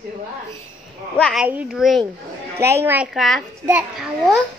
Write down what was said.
What are you doing? Playing Minecraft? That power?